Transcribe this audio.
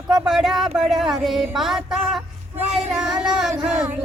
बड्या बड्या रे बाता वैराला घालू.